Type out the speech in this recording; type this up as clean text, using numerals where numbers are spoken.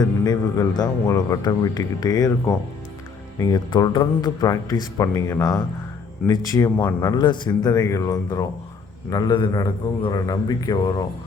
நினைவுகள் தான் உங்களை வட்டமிட்டுக்கிட்டே இருக்கும். நீங்கள் தொடர்ந்து ப்ராக்டிஸ் பண்ணிங்கன்னா நிச்சயமாக நல்ல சிந்தனைகள் வந்துடும், நல்லது நடக்குங்கிற நம்பிக்கை வரும்.